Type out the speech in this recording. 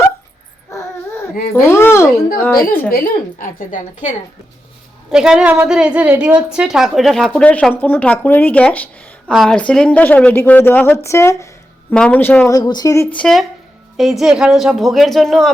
হ্যাঁ, balloon balloon. আচ্ছা। Balloon, আচ্ছা দাঁড়া, খেয়ে না। এখানে আমাদের এই যে রেডি হচ্ছে ঠাকুর, এটা ঠাকুরের, সম্পূর্ণ ঠাকুরেরই গ্যাস আর সিলিন্ডার সব রেডি করে দেওয়া হচ্ছে। মামুনি সব আমাকে গুছিয়ে দিচ্ছে। এই যে এখানে সব ভোগের জন্য।